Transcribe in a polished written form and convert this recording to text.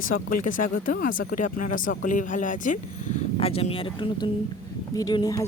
সকলকে স্বাগত। আশা করি আপনারা সকলেই ভালো আছেন। আজ আমি আর একটু নতুন ভিডিও নিয়ে হাজির।